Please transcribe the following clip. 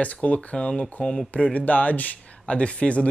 Colocando como prioridade a defesa do